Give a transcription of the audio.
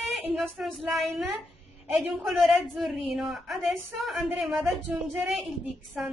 Il nostro slime è di un colore azzurrino. Adesso andremo ad aggiungere il Dixan.